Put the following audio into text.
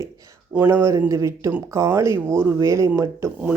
உணவருந்துவிட்டும் காலை ஒரு வேளை மட்டும்.